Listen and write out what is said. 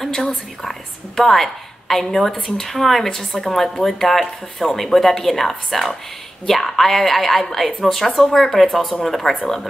I'm jealous of you guys, but I know at the same time, it's just like, I'm like, would that fulfill me? Would that be enough? So yeah, it's the most stressful part, but it's also one of the parts I love the